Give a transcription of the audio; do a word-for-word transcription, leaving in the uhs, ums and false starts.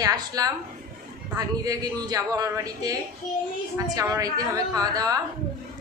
আসলাম, ভাগ্নিদেরকে নিয়ে যাবো আমার বাড়িতে। আজকে আমার বাড়িতে হবে খাওয়া দাওয়া।